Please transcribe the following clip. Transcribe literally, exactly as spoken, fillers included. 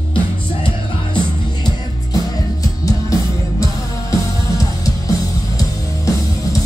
Selvästi hetken näkemään.